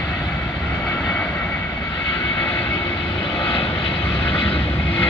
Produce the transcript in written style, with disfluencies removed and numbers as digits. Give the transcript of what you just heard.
(no speech)